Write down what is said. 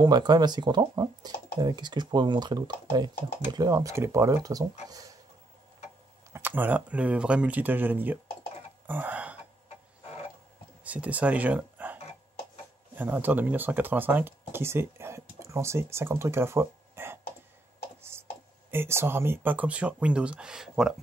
Bon, bah quand même assez content. Hein. Qu'est-ce que je pourrais vous montrer d'autre? Allez, tiens, on va mettre l'heure, hein, parce qu'elle est pas à l'heure de toute façon. Voilà, le vrai multitâche de l'Amiga. C'était ça les jeunes. Un ordinateur de 1985 qui s'est lancé 50 trucs à la fois. Et sans ramer, pas comme sur Windows. Voilà.